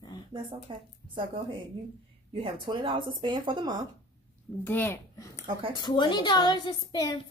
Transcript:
That's okay. So go ahead. You have $20 to spend for the month. There. Okay. $20 to spend.